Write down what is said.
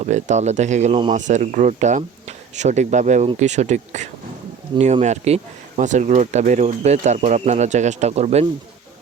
তাহলে দেখা গেল মাছের গ্রোথটা সঠিকভাবে এবং কি সঠিক নিয়মে আর কি মাছের গ্রোথটা বেড়ে উঠবে। তারপর আপনারা যে কাজটা করবেন,